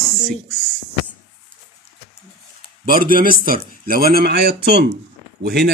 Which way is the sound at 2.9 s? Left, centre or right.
Right.